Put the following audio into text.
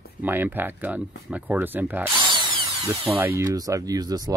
My impact gun, my cordless impact. This one I've used this a lot.